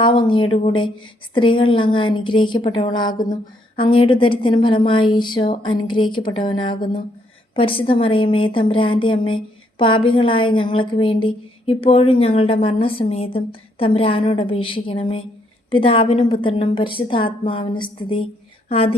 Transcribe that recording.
അങ്ങയുടെ കൂടെ, സ്ത്രീകളിൽ അങ്ങ് അനുഗ്രഹിക്കപ്പെട്ടവളാകുന്നു. അങ്ങയുടെ ഉദരത്തിന് ഫലമായി ഈശോ അനുഗ്രഹിക്കപ്പെട്ടവനാകുന്നു. പരിശുദ്ധ മറിയമേ, തമ്പുരാന്റെ അമ്മേ, പാപികളായ ഞങ്ങൾക്ക് വേണ്ടി ഇപ്പോഴും ഞങ്ങളുടെ മരണസമയത്തും തമ്പുരാനോട് അപേക്ഷിക്കണമേ. പിതാവിനും പുത്രനും പരിശുദ്ധാത്മാവിനും സ്തുതി. ആദി.